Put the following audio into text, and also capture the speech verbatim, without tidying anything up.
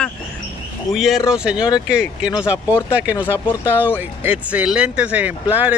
Un hierro, señores, que, que nos aporta, que nos ha aportado excelentes ejemplares.